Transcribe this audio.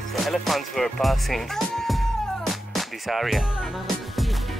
So elephants were passing this area.